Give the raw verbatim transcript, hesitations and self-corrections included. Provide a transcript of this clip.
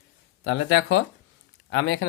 তাহলে দেখো, আমি এখানে।